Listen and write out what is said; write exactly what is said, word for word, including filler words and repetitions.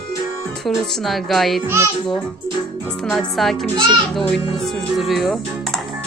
Tuğrul Çınar gayet mutlu. Hasan Alp sakin bir şekilde oyununu sürdürüyor.